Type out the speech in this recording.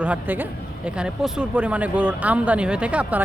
হাট থেকে। এখানে প্রচুর পরিমাণে গরুর আমদানি হয়ে থাকে। আপনারা।